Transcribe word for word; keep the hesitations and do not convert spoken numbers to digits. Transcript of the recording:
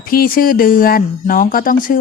พี่ชื่อเดือน น้องก็ต้องชื่อ